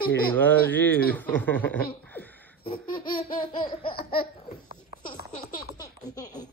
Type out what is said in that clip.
Kitty loves you.